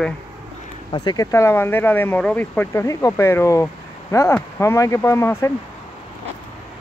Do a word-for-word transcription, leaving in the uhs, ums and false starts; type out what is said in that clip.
Así que está la bandera de Morovis, Puerto Rico, pero nada, vamos a ver qué podemos hacer.